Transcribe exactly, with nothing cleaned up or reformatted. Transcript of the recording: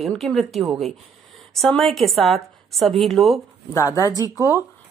उनकी मृत्यु हो गई। समय के साथ सभी लोग दादाजी को।